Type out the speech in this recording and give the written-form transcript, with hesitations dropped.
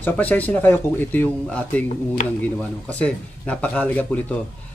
So pasensya na kayo kung ito yung ating unang ginawa, no? Kasi napakahalaga po nito.